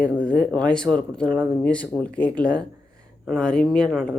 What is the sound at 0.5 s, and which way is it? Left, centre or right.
Speech, centre.